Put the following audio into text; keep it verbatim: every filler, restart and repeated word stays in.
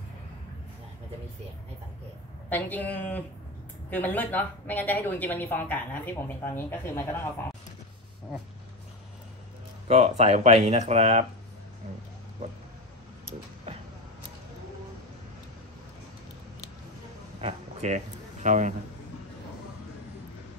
มันจะมีเสียงให้สังเกต แต่จริงๆ คือมันมืดเนาะไม่งั้นจะให้ดูจริงๆมันมีฟองอากาศนะครับที่ผมเห็นตอนนี้ก็คือมันก็ต้องเอาฟอง ก็ใส่ลงไปอย่างนี้นะครับ กด อ่ะโอเคเข้ายังครับ